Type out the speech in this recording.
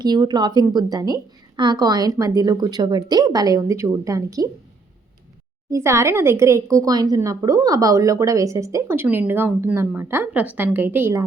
Cute laughing బుద్ధని ఆ coins మధ్యలో కూర్చోబెడితే భలే ఉంది చూడడానికి. ఈసారి నా దగ్గర ఎక్కువ కాయిన్స్ ఉన్నప్పుడు ఆ బౌల్లో కూడా వేసేస్తే కొంచెం నిండుగా ఉంటుందన్నమాట. ప్రస్తుతానికైతే ఇలా.